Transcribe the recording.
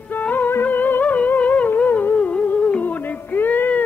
عيونك.